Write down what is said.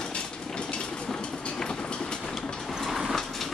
(no speech)